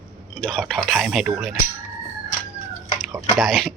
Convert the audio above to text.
เดี๋ยวขอถอดท้ายมาให้ดูเลยนะ ถอดไม่ได้